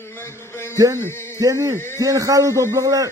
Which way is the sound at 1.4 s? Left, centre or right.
Right.